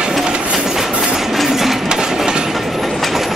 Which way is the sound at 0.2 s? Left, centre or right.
Right.